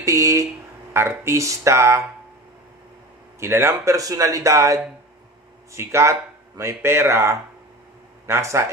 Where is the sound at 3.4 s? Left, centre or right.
Right.